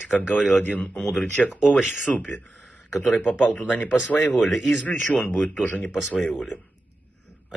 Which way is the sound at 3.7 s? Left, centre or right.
Left.